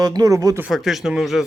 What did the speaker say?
Одну роботу фактично ми вже.